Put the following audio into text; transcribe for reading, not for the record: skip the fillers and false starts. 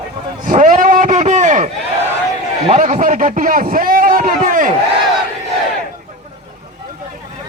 సేవా డ్యూటీ. మరొకసారి గట్టిగా సేవా డ్యూటీ.